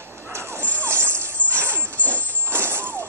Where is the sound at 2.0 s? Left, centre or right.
Right.